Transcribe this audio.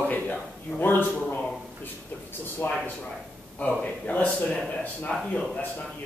Okay, yeah. Your words were wrong. The slide is right. Oh, okay, yeah. Less than FS, not yield. That's not yield.